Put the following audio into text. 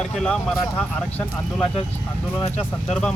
तारखेला मराठा आरक्षण आंदोलनाच्या संदर्भामध्ये.